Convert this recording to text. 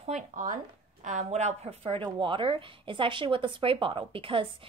Point on, what I'll prefer to water is actually with the spray bottle, because